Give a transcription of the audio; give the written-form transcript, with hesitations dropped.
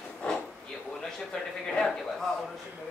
ये ownership certificate है आपके पास? हाँ, ओनरशिप।